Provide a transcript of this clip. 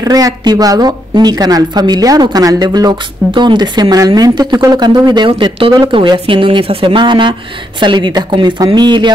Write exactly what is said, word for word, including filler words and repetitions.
Reactivado mi canal familiar o canal de vlogs, donde semanalmente estoy colocando videos de todo lo que voy haciendo en esa semana, saliditas con mi familia.